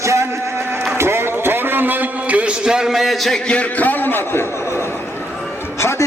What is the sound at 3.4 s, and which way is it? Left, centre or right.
A man's voice, left.